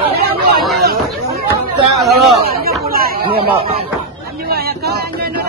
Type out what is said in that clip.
Ni mau.